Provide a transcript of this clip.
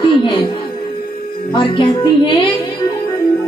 हैं और कहती हैं।